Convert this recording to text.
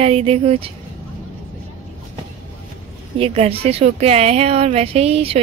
देखो, ये घर से सो के आए हैं और वैसे ही सो।